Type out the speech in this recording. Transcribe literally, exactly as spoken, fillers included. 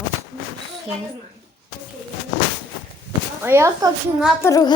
Ну, я не знаю. Окей, я не знаю. А я Акінатор.